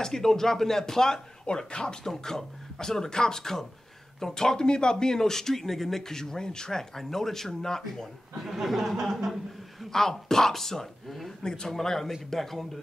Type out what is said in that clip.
Don't drop in that plot or the cops don't come. I said, or the cops come. Don't talk to me about being no street nigga, Nick, because you ran track. I know that you're not one. I'll pop, son. Nigga talking about I gotta make it back home to